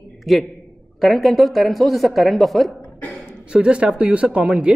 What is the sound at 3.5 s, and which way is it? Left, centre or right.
Speech, centre.